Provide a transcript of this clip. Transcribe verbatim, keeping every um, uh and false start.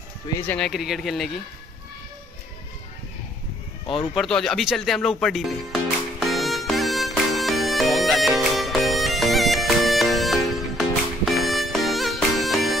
तो ये जगह है क्रिकेट खेलने की। और ऊपर तो अभी चलते हैं हम लोग ऊपर डी पे।